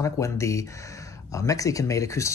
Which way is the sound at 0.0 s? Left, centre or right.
Centre.